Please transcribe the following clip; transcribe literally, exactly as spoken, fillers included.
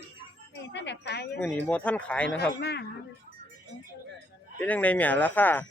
นี่ท่านแต่ขายอยู่ มื้อนี้บ่ทันขายนะครับ มาก เป็นจังไดแม่ราคา